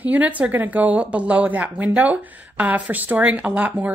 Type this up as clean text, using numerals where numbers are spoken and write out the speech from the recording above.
Units are going to go below that window for storing a lot more.